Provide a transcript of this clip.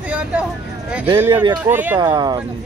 Delia Villacorta.